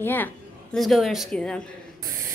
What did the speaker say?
Yeah, let's go rescue them.